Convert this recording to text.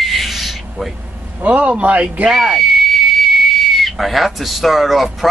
Wait. Oh my God. I have to start off.